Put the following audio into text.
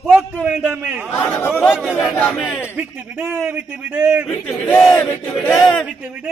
போக்கு வேண்டாமே, போக்கு வேண்டாமே. விட்டு விடு, விட்டு விடு, விட்டு விடு, விட்டு விடு, விட்டு விடு.